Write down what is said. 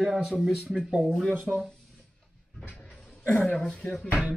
Altså miste mit bolig og sådan noget. Jeg risikerer at blive.